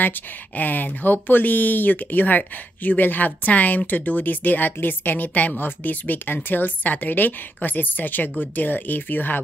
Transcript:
And hopefully you will have time to do this deal at least any time of this week until Saturday, because it's such a good deal if you have.